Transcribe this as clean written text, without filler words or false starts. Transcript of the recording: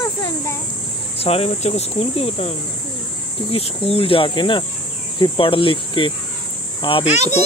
पसंद है? सारे बच्चों को स्कूल क्यों पसंद है? क्योंकि स्कूल जाके ना फिर पढ़ लिख के आप एक तो।